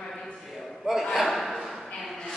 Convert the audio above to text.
Bobby, come. And then.